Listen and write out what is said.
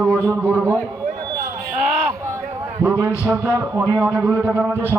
অর্জুন বড় ভাই রুবেল সর্দার, উনি অনেকগুলো টাকার মধ্যে।